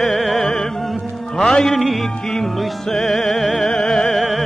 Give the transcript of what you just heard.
Հայրենիք իմ լույս եմ։